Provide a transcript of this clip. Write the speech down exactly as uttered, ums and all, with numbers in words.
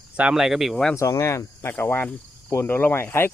สามไร่ก็บีบประมาณสองงานแล้วก็หว่านปูนโดลไม้ไถ